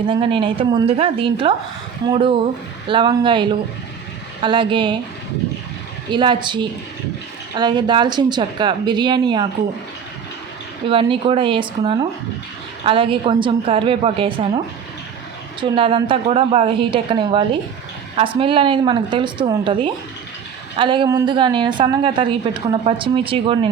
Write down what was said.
విధంగా నేనైతే ముందుగా దీంట్లో 3 లవంగాయలు, అలాగే ఇలాచి, అలాగే దాల్చిన చెక్క, బిర్యానీ ఆకు ఇవన్నీ కూడా వేసుకున్నాను. అలాగే కొంచెం కరివేపాకు వేసాను. చూడండి, అదంతా కూడా బాగా హీట్ ఎక్కనివ్వాలి. ఆ స్మెల్ అనేది మనకు తెలుస్తూ ఉంటుంది. అలాగే ముందుగా నేను సన్నగా తరిగి పెట్టుకున్న పచ్చిమిర్చి కూడా నేను.